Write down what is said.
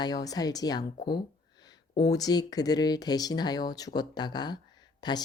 살지 않고 오직 그들을 대신하여 죽었다가 다시